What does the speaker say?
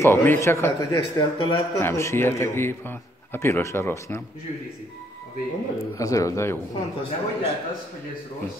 Fog, még csak Tehát, hogy ezt eltaláltad, nem siet a gép. A piros a rossz, nem? Zsűrizik. A végén. A zöld a jó. De hogy lehet az, hogy ez rossz?